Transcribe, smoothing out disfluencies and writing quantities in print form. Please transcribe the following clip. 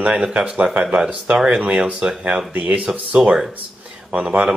Nine of Cups clarified by the Star, and we also have the Ace of Swords. On the bottom.